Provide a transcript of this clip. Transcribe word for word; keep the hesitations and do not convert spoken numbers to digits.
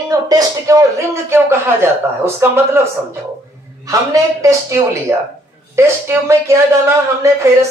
Test क्यों, ring क्यों कहा जाता है, उसका मतलब समझो। हमने एक टेस्ट ट्यूब लिया, टेस्ट ट्यूब में क्या डाला हमने? फेरस।